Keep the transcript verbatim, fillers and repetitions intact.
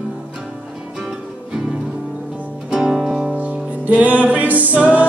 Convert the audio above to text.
And every soul.